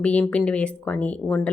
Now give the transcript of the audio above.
బియ్యం పిండి వేసుకొని ఉండలు.